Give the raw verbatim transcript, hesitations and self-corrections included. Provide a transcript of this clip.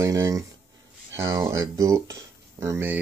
Explaining how I built or made.